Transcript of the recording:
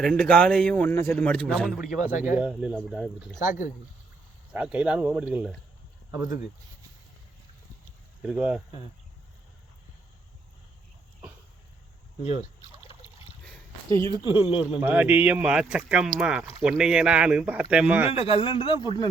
ரெண்டு காலையும் ஒன்றா சேர்த்து மடிச்சு பிடிச்சி. நான் வந்து பிடிக்கவா சாக்க? இல்லை, நான் நானே பிடிச்சிருக்கேன். சாக்கு இருக்கு. சாக்கு கையில் நானும் போக மாட்டேங்கல்ல. அப்போ தூக்கு. இருக்கவா? இங்கே வரு. இதுக்குள்ள உள்ள ஒரு நண்டு. பாடியம்மா சக்கம்மா உன்னையே நானும் பார்த்தேம்மா. இந்த கல்லண்டு தான் புட்டு.